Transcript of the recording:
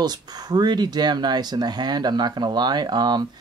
Feels pretty damn nice in the hand, I'm not gonna lie.